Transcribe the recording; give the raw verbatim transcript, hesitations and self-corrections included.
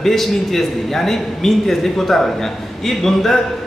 besh ming tezlik, ya'ni ming tezlik ko'tarilgan. И bunda.